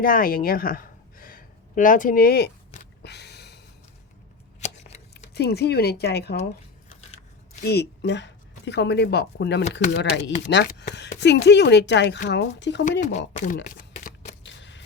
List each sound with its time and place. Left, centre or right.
0.0 s a woman's voice: left
3.0 s gasp: left
4.6 s shuffling cards: left
5.1 s speech: left
7.6 s speech: left
10.7 s a sound: left
11.2 s speech: left
13.1 s speech: left
13.6 s a sound: left
14.4 s a sound: left